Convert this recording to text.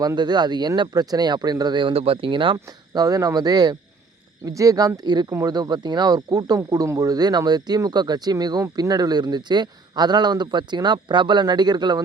வந்தது. அது என்ன பிரச்சனை அப்படின்றதை வந்து பார்த்திங்கன்னா, அதாவது நமது விஜயகாந்த் இருக்கும் பொழுது பார்த்திங்கன்னா ஒரு கூட்டம் கூடும் பொழுது நமது திமுக கட்சி மிகவும் பின்னடைவில் இருந்துச்சு. அதனால் வந்து பார்த்திங்கன்னா பிரபல நடிகர்களை வந்து.